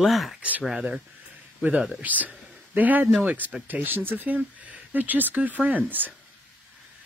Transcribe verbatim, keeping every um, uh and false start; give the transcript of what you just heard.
Lax, rather, with others. They had no expectations of him. They're just good friends.